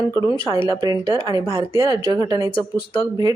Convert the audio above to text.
कडून शाळेला प्रिंटर आणि भारतीय राज्यघटनेचं पुस्तक भेट.